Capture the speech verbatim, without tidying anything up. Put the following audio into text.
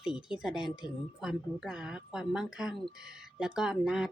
สีที่แสดงถึงความหรูหรา ความมั่งคั่ง และก็อำนาจ